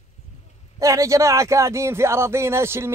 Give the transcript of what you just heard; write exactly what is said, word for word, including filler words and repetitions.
إحنا جماعة قاعدين في أراضينا.